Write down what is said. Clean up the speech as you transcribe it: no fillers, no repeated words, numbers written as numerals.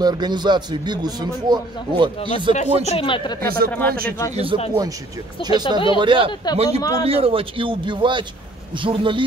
Организации Бигус Инфо, вот, и закончите, и закончите, и закончите. Честно говоря, манипулировать и убивать журналистов.